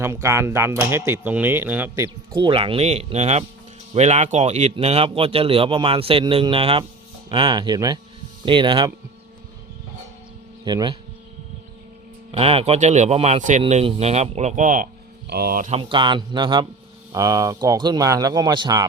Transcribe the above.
ทำการดันไปให้ติดตรงนี้นะครับ ติดคู่หลังนี้นะครับ เวลาก่ออิฐนะครับ ก็จะเหลือประมาณเซนหนึ่งนะครับ เห็นไหมนี่นะครับ เห็นไหม ก็จะเหลือประมาณเซนหนึ่งนะครับ แล้วก็ ทำการนะครับ ก่อขึ้นมาแล้วก็มาฉาบ